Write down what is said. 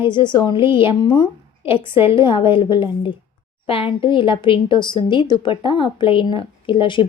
Sizes only M, XL available అండి. Pant ఇలా print వస్తుంది. దుపట్టా ప్లెయిన్ ఇలా.